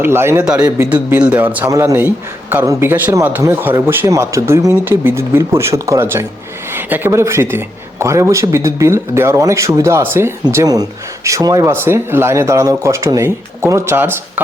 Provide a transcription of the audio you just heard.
লাইনে দাঁড়িয়ে বিদ্যুৎ বিল দেওয়ার ঝামেলা নেই, কারণ বিকাশের মাধ্যমে ঘরে বসে মাত্র 2 মিনিটে বিদ্যুৎ বিল পরিশোধ করা যায়, একেবারে ফ্রিতে। ঘরে বসে বিদ্যুৎ বিল দেওয়ার অনেক সুবিধা আছে, যেমন সময় বাঁচে, লাইনে দাঁড়ানোর কষ্ট নেই, কোনো চার্জ।